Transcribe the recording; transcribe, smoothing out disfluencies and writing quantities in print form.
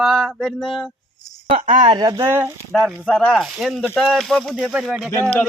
വരുന്ന ആരത് director Sarah? എന്തുട്ടാ ഇപ്പൊ പുതിയ പരിപാടിയൊക്കെ?